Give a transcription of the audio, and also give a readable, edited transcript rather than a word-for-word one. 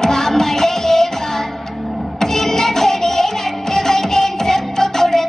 வா மழையே வா, சின்ன செடியை நட்டு வைத்தேன் செப்பு.